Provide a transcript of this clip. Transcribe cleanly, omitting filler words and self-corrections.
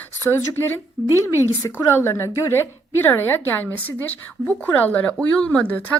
Sözcüklerin dil bilgisi kurallarına göre bir araya gelmesidir. Bu kurallara uyulmadığı